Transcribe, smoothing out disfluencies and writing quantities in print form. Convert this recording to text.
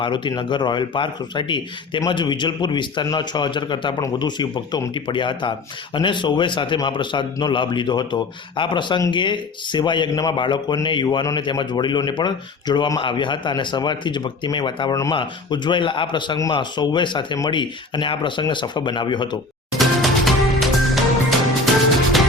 Marutinagar, royal park society તેમજ વિજલપુર વિસ્તારના 6000 કરતાં પણ વધુ શિવભક્તો ઉમટી પડ્યા હતા અને સૌએ સાથે મહાપ્રસાદનો લાભ લીધો હતો. આ પ્રસંગે સેવા યજ્ઞમાં બાળકોને, યુવાનોને તેમજ વડીલોને પણ જોડવામાં આવ્યા હતા અને સવારથી જ ભક્તિમય વાતાવરણમાં ઉજવાયેલા આ પ્રસંગમાં સૌએ સાથે મળી અને આ પ્રસંગને સફળ બનાવ્યો હતો.